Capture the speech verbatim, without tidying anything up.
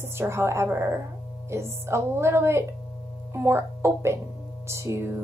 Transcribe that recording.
Sister, however, is a little bit more open to